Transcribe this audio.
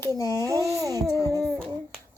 네, 잘했어요.